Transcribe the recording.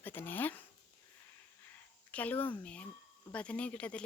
ಬದನೆ. ಕೆಲವೊಮ್ಮೆ ಬದನೆ ಗಿಡದಲ್ಲಿ.